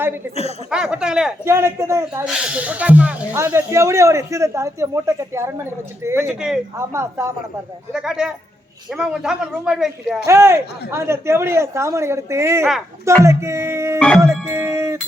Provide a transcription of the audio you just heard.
வீட்டுல சீதனம் கொடுத்தாங்க. கொடுத்தாங்களே. எனக்கு தான் என் தாய் வீட்டுல சீதனம். கொடுத்தாங்கம்மா. அந்த தேவடியோட சீதனத்தை அனைத்தையும் மூட்டை கட்டி அரண்மனையில வச்சுட்டு வச்சுட்டு. அம்மா சாமான பாருங்க. இதை காட்டு. ஏம்மா, உன் சாமான் ரொம்ப அடி வாங்கிக்கிட்டியா? ஏய், அந்த தேவடிய சாமானை எடுத்து தொலைக்கு தொலைக்கு.